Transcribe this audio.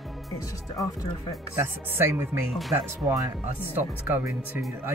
It's just the after effects. That's the same with me. That's why I stopped going to. I